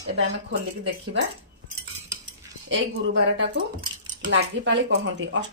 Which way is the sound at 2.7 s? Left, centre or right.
Right.